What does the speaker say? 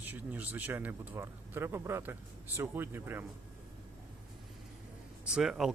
Ніж звичайний Будвар. Треба брати сьогодні прямо. Це.